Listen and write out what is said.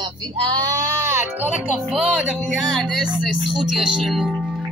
אביעד, כל הכבוד, אביעד, איזה זכות יש לנו.